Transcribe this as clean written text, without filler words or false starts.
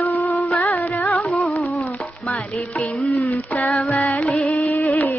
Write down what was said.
వరము మరిపించవలే.